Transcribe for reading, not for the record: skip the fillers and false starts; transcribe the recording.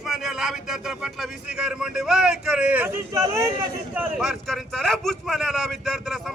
ఉస్మానియా లా విద్యార్థుల పట్ల వీసీ గారి మొండి వైఖరి పరిష్కరించాలి. ఉస్మానియా లా విద్యార్థుల.